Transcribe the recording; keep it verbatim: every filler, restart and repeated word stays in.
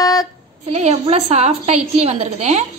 இதில் எவ்வளோ சாஃப்டாக இட்லி வந்திருக்குது.